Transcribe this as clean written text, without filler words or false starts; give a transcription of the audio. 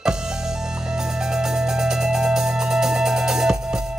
(no speech)